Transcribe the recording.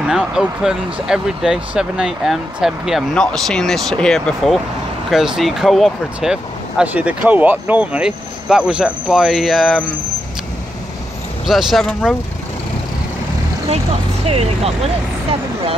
Now opens every day, 7 a.m., 10 p.m. Not seen this here before because the cooperative, actually the co-op normally, that was at by, was that Severn Road? They got two. They got one at Severn Road.